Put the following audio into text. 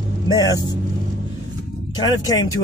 Meth kind of came to